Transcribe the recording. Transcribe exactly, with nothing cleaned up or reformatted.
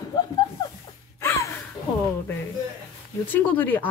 어, 네. 이 친구들이.